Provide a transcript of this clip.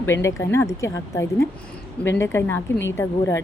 ಬೆಂಡೆಕಾಯಿನ ಅದಕ್ಕೆ ಹಾಕ್ತಾಯಿದ್ದೀನಿ. ಬೆಂಡೆಕಾಯಿನ ಹಾಕಿ ನೀಟಾಗಿ.